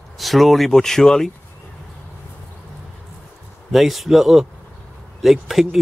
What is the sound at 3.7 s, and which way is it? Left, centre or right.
A man's voice, centre.